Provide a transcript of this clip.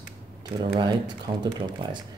to the right counterclockwise.